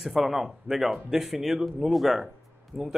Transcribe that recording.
Você fala, não, legal, definido no lugar. Não tem.